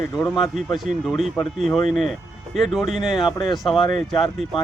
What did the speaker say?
ડોળમાંથી પછી ડોળી પડતી હોય ને એ ડોળીને આપણે સવારે 4થી 5.